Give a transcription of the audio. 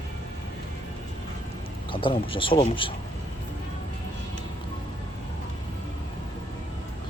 간단하게 먹자. 소바 먹자.